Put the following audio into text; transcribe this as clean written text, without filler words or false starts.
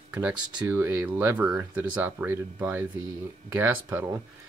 Connects to a lever that is operated by the gas pedal.